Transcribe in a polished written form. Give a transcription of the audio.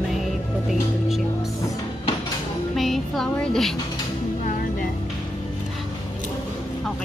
May potato chips. May flower din. Flower din. Okay.